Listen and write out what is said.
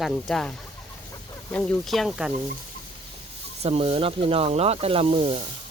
กันจ้า ยังอยู่เคียงกัน เสมอเนาะพี่น้องเนาะแต่ละมือ